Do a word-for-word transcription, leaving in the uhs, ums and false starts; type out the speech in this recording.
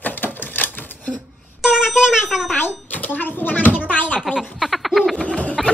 Pero la crema esa no está ahí. Deja decirle a mami que no está ahí la crema.